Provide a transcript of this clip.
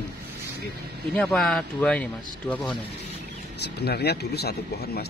Ini apa dua ini, Mas? Dua pohon ini? Sebenarnya dulu satu pohon, Mas.